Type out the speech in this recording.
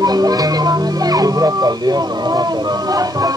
Sufre hasta el día con una.